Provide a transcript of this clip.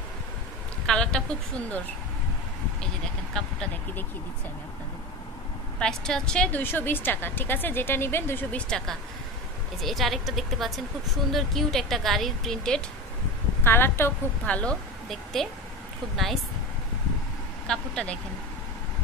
কালারটা খুব সুন্দর। এই যে দেখেন কাপড়টা দেখিয়ে দিচ্ছি আমি আপনাদের। প্রাইসটা হচ্ছে 220 টাকা, ঠিক আছে? যেটা নেবেন 220 টাকা। এই যে এটা আরেকটা দেখতে পাচ্ছেন, খুব সুন্দর কিউট একটা গাড়ির প্রিন্টেড, কালারটাও খুব ভালো দেখতে, খুব নাইস। কাপড়টা দেখেন।